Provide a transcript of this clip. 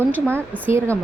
கொஞ்சமாக சீரகம்.